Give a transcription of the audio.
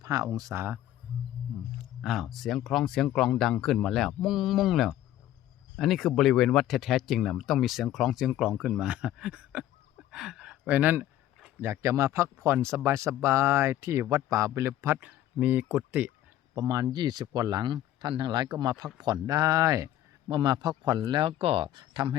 15 องศา อ้าวเสียงคล้องเสียงกลองดังขึ้นมาแล้ว มุ้งมุ้งแล้ว อันนี้คือบริเวณวัดแท้ๆจริงนะมันต้องมีเสียงคล้องเสียงกลองขึ้นมา เพราะฉะนั้น อยากจะมาพักผ่อนสบายๆที่วัดป่าบริพัตรมีกุฏิประมาณ 20 กว่าหลัง ท่านทั้งหลายก็มาพักผ่อนได้ เมื่อมาพักผ่อนแล้วก็ทำให้